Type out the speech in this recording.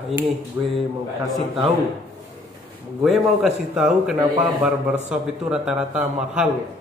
Ini gue mau kasih tahu. Gue mau kasih tahu kenapa barbershop itu rata-rata mahal.